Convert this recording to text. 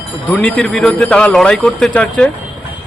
দুর্নীতির বিরুদ্ধে তারা লড়াই করতে চাচ্ছে।